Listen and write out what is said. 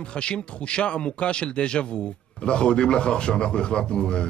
חשים תחושה עמוקה של דז'ה וו. אנחנו עדים לכך שאנחנו החלטנו.